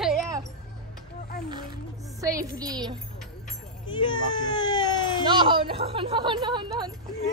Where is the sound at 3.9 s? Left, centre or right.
Centre.